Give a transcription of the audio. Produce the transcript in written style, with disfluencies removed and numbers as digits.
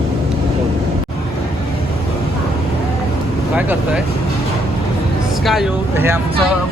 काय करताय स्कायो? हे आमचं.